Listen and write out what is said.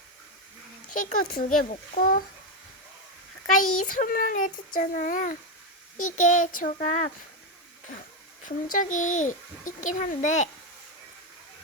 케이크 두 개 먹고 아까 이 설명해줬잖아요. 이게 제가 본 적이 있긴 한데.